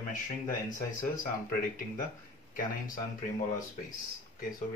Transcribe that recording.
Measuring the incisors and predicting the canines and premolar space. Okay, so